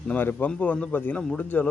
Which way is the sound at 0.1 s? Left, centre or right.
Left.